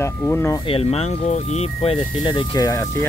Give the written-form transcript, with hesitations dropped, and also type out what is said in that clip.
Uno el mango y pues decirle de que así.